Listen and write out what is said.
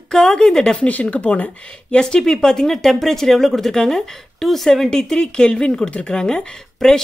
அதுக்காக இந்த டெஃபினிஷனுக்கு போனேன். எஸ்டிபி பார்த்தீங்கன்னா டெம்பரேச்சர் எவ்வளோ கொடுத்துருக்காங்க? 273 கெல்வின் கொடுத்துருக்காங்க.